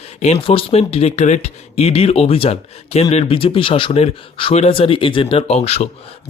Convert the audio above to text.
Enforcement directorate ইডির অভিযান কেন্দ্রের বিজেপি শাসনের স্বৈরাচারী এজেন্ডার অংশ।